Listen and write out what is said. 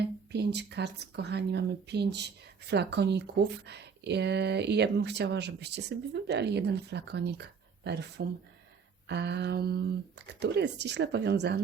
5 kart, kochani, mamy 5 flakoników i ja bym chciała, żebyście sobie wybrali jeden flakonik perfum, który jest ściśle powiązany.